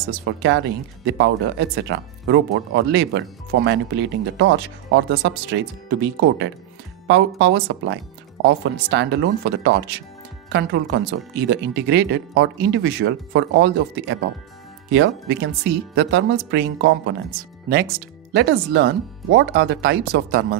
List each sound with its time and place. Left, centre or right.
0.2 s speech: right